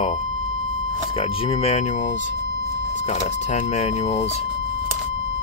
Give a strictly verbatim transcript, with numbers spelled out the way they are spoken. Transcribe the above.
It's got Jimmy manuals, it's got S ten manuals.